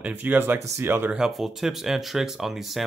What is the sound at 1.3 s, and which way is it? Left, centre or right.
Speech, centre.